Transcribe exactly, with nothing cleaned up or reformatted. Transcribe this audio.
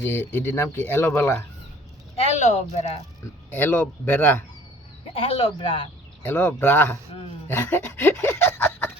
যে এটির নাম কি? Aloe vera. Aloe vera. Aloe vera. Aloe vera. Aloe vera. হুম।